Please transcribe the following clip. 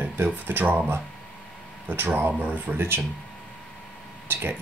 Built for the drama of religion, to get